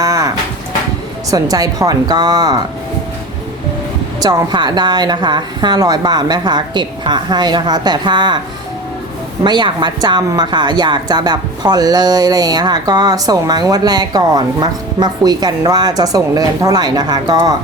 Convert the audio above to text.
สนใจผ่อนก็ จองพระได้นะคะ500 บาทแม่ค้าเก็บพระให้นะคะ แต่ถ้า ไม่อยากมาจำอะค่ะ อยากจะแบบผ่อนเลยอะไรอย่างเงี้ยค่ะ ก็ส่งมางวดแรกก่อนมาคุยกันว่าจะส่งเดือนเท่าไหร่นะคะ ก็